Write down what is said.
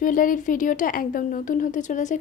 জুয়েলারির ভিডিওটা একদম নতুন হতে চলেছে।